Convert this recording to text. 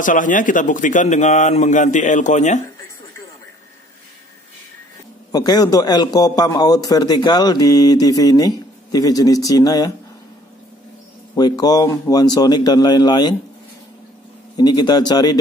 Masalahnya kita buktikan dengan mengganti elko-nya. Oke, untuk elko pump out vertikal di TV ini, TV jenis Cina ya, Wecom, One Sonic dan lain-lain. Ini kita cari.